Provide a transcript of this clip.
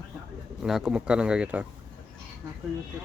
4:45 ಹಂಗಾಗೈತಾ? 4:50.